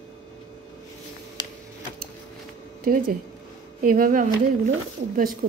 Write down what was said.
ঠিক আছে? এইভাবে আমাদের এগুলো অভ্যাস করতে।